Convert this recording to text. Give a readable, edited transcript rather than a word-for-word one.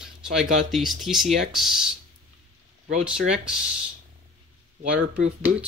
So I got these TCX RoadsterX waterproof boots.